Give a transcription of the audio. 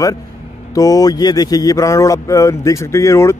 तो ये देखिए, ये पुराना रोड आप देख सकते हो, ये रोड।